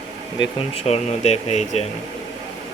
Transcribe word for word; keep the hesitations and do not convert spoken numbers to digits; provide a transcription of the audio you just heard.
দেখুন, স্বর্ণ দেখাই যায় না।